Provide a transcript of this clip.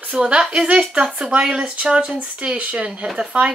So that is it. That's the wireless charging station, the